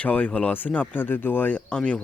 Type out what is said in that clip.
সবাই ভালো আছেন, আপনাদের দোয়ায় আমিও।